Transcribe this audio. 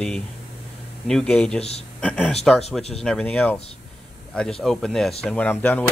The new gauges, start switches and everything else, I just open this, and when I'm done with